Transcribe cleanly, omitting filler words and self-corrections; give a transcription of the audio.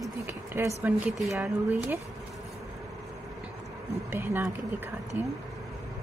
देखिए ड्रेस बन के तैयार हो गई है, पहना के दिखाती हूँ।